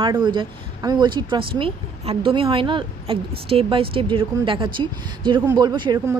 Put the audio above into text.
Hard হয়ে যায়। আমি বলছি ট্রাস্ট মি, একদমই হয় না। Step by step যেরকম দেখাচ্ছি, যেরকম বলবো সেরকম।